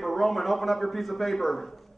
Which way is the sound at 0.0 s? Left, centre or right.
Centre.